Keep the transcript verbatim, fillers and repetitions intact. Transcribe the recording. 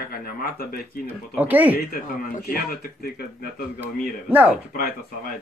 Nieko nemato be akinių, po to Okay. pakeitė ten ant žiedo, tik tai, kad ne tas gal mirė. Now. Čia praeitą savaitę.